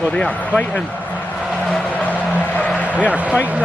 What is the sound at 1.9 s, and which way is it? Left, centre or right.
Vehicle, left.